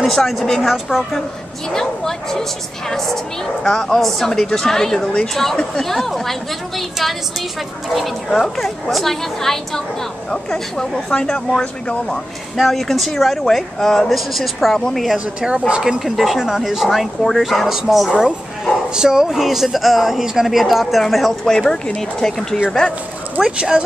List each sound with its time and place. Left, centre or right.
0.0 s a woman's voice: centre
1.7 s speech: centre
7.9 s speech: centre
12.5 s speech: centre
15.1 s speech: centre
16.0 s speech: centre